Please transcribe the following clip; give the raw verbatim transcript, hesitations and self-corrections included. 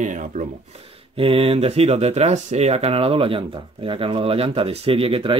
A plomo. En deciros, detrás he acanalado la llanta. He acanalado la llanta de serie que traía.